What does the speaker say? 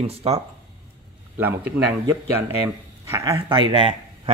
Stop là một chức năng giúp cho anh em thả tay ra.